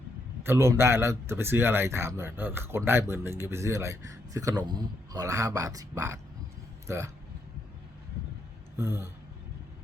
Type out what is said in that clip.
ถ้ารวมได้แล้วจะไปซื้ออะไรถามหน่อยแล้วคนได้10,000จะไปซื้ออะไร ซื้อขนมห่อละ5 บาท10 บาท เหรอ เออ